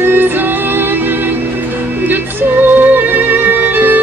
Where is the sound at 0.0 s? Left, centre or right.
Right.